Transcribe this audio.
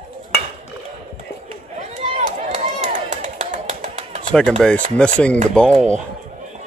Second base missing the ball.